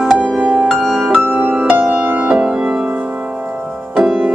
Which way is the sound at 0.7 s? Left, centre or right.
Centre.